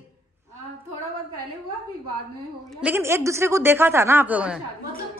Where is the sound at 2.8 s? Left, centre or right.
Centre.